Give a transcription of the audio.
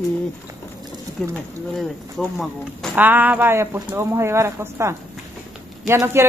Sí, es que me duele el estómago. Ah, vaya, pues lo vamos a llevar a acostar. Ya no quiere.